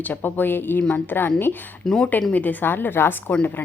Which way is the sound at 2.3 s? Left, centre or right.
Left.